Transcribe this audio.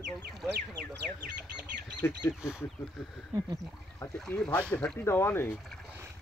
اچھا، ایہہ بھج کے سٹی دا ہوا نہیں۔